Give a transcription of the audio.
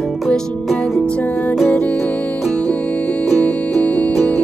Wishing an eternity.